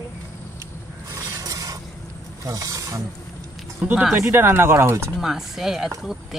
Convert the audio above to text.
শুধু তো পেটিটা রান্না করা হয়েছে। মাছে এত।